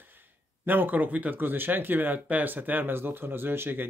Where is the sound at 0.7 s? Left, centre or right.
Right.